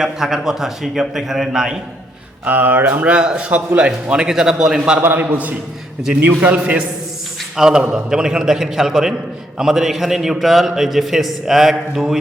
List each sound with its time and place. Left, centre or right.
0.0 s a man's voice: centre
2.4 s speech: right
3.2 s a man's voice: centre
4.9 s a man's voice: right
7.5 s a man's voice: centre